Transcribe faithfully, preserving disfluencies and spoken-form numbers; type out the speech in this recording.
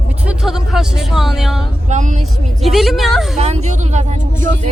Bütün tadım kaçtı şu an ya. Ben bunu içmeyeceğim. Gidelim ya. Ben diyordum zaten çok.